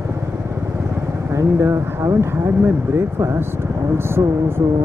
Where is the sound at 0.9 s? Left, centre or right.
Right.